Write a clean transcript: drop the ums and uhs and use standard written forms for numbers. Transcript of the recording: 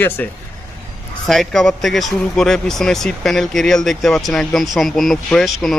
ঠিক আছে, side cover থেকে শুরু করে পিছনে সিট প্যানেল কেরিয়াল দেখতে পাচ্ছেন একদম সম্পূর্ণ ফ্রেশ, কোনো।